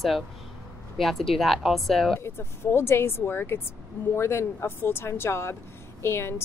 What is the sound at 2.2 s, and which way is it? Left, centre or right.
A woman's voice, left.